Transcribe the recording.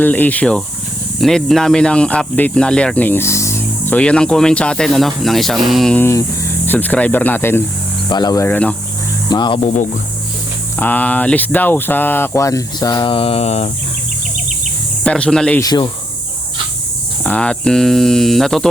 Issue. Need namin ng update na learnings. So yan ang comment sa atin, ano, ng isang subscriber natin, follower, ano, mga kabubog. List daw sa kwan, sa personal issue. At natutuwa.